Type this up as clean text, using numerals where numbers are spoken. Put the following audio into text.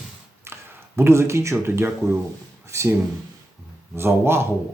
Буду закінчувати. Дякую всім за увагу.